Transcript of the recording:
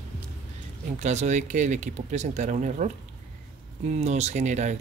En caso de que el equipo presentara un error, nos